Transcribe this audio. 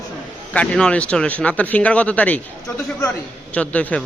Curtain wall installation. আপনার finger কত তারিখ? 14 ফেব্রুয়ারি। 14 ফেব্রুয়ারি।